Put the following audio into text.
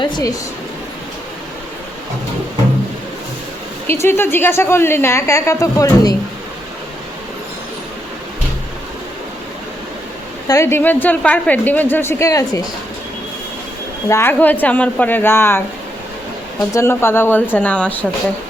বুঝেছিস? কিছুই তো জিজ্ঞাসা করলি না, একা একা তো করলি। তাহলে ডিমের ঝোল পারফেক্ট, ডিমের ঝোল শিখে গেছিস। রাগ হয়েছে আমার পরে, রাগ, ওর জন্য কথা বলছে না আমার সাথে।